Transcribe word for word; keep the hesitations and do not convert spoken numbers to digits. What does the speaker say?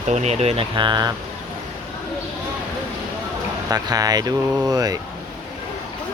ตัวนี้ด้วยนะครับ ตาข่ายด้วย